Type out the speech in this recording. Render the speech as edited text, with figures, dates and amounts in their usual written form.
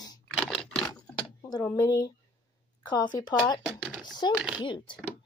Little mini coffee pot. So cute.